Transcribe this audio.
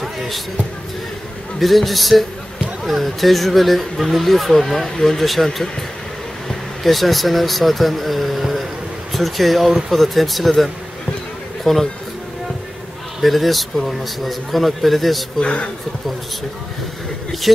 Gerçekleşti. Birincisi tecrübeli bir milli forma Yonca Şentürk. Geçen sene zaten Türkiye'yi Avrupa'da temsil eden Konak Belediyespor olması lazım. Konak Belediyespor'un futbolcusuydu.